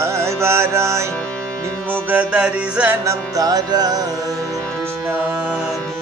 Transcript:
வாராய் நின்முக தரிசனம் தாராய் கிருஷ்ணா.